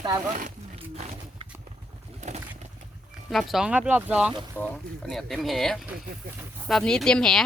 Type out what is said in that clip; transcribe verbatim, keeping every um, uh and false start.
ตามเขา รอบสองครับรอบสอง รอบสองอันเนี้ยเต็มแห รอบนี้เตรียมแห